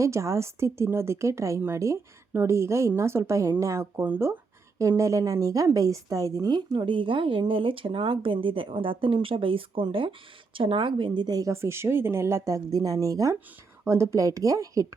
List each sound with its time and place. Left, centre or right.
0.0 s speech: right
4.0 s speech: right
4.8 s a woman's voice: right
6.7 s speech: right
11.3 s speech: right
13.8 s a woman's voice: right